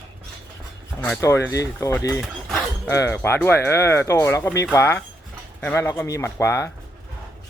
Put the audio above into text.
เอาใหม่โต้ดีโต้ดี เออขวาด้วยเออโต้เราก็มีขวาใช่ไหมเราก็มีหมัดขวา